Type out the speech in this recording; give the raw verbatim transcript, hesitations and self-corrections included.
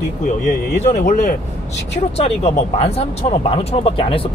있고요. 예, 예. 예전에 원래 십 킬로그램짜리가 막 만 삼천 원, 만 오천 원밖에 안 했었.